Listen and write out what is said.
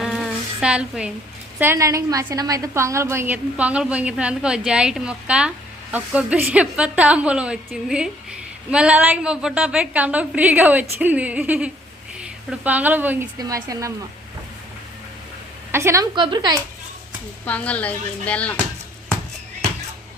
సాలిపోయింది. సరే అండి, మా చిన్నమ్మ అయితే పొంగల్ పొంగిస్తుంది. పొంగల్ పొంగిస్తున్నందుకు ఒక జాయిట్ మొక్క, ఒక కొబ్బరి చెప్ప, తాంబూలం వచ్చింది. మళ్ళీ అలాగే మా పుట్టపై కండ ఫ్రీగా వచ్చింది. ఇప్పుడు పొంగల్ పొంగించింది మా చిన్నమ్మ. ఆ చిన్నమ్మ కొబ్బరికాయ పొంగల్లో ఇది బెల్లం.